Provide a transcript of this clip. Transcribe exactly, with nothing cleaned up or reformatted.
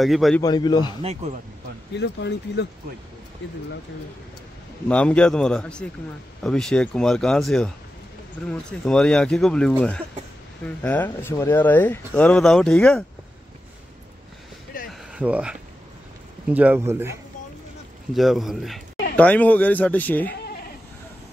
आगे भाजी पानी पी लो। नहीं, कोई बात नहीं, पानी पी लो, पानी पी लो। कोई इधर लाओ कैमरा। नाम क्या है तुम्हारा? अभिषेक कुमार। अभिषेक कुमार, कहाँ से हो? भरमौर से। तुम्हारी आंखें को ब्लू है हैं ऐश्वर्या राय। और बताओ, ठीक है? वाह, जय भोले, जय भोले। टाइम हो गया जी साढ़े छः।